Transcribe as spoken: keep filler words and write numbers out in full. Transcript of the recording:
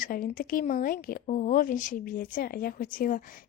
Він такий маленький, ого, він ще й б'ється, а я хотіла.